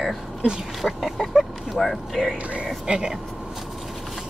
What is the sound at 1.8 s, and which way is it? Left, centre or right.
Speech, centre.